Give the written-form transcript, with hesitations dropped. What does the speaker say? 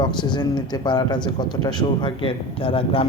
Oxygen নিতে পারাটা যে কতটা সৌভাগ্যের, যারা গ্রামে।